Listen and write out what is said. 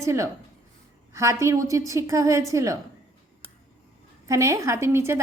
হাতির উচিত শিক্ষা হয়েছিল। এখানে হাতির নিচে।